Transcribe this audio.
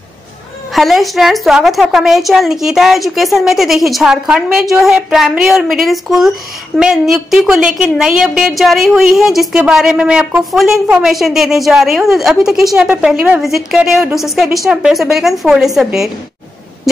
Hello students, स्वागत है आपका मेरे चैनल निकिता एजुकेशन में। तो देखिए, झारखंड में जो है प्राइमरी और मिडिल स्कूल में नियुक्ति को लेकर नई अपडेट जारी हुई है, जिसके बारे में मैं आपको फुल इन्फॉर्मेशन देने जा रही हूँ। तो अभी तक इस चैनल पर पहली बार विजिट कर रहे हो तो सब्सक्राइब इस channel, press bell icon for latest update.